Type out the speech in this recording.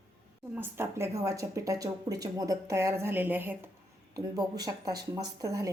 मस्त आपल्या गव्हाच्या पिठाचे उकडीचे मोदक तयार झालेले आहेत. तुम्ही बघू शकता, असे मस्त झाले.